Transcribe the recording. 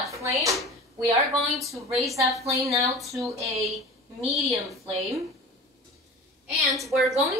Flame. We are going to raise that flame now to a medium flame. And we're going